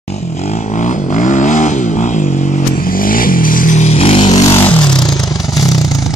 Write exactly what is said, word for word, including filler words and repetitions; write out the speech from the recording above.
(no speech)